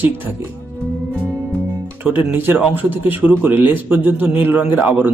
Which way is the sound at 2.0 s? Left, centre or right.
Right.